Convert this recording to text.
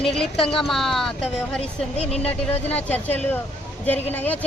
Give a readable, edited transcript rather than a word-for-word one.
నిర్లిప్తంగా మాతో వ్యవహరిస్తుంది. నిన్నటి రోజున చర్చలు జరిగినాయి.